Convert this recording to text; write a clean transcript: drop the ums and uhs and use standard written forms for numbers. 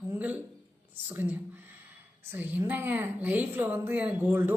உங்கள் சுகன்யா. ஸோ என்னங்க, லைஃப்பில் வந்து எனக்கு கோல்டும்.